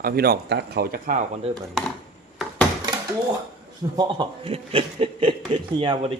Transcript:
เอาพี่น้องตักเขาจะข้าวก่อนเด้อบัดนี้ โอ้ เนาะ เฮียบ่ได้